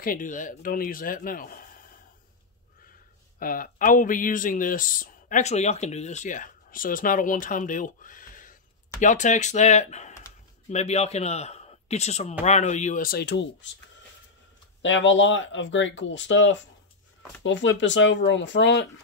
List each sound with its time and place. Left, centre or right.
0.0 s speech: left
3.3 s speech: left
14.8 s speech: left